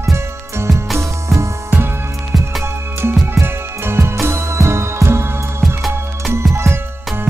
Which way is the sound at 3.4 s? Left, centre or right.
Right.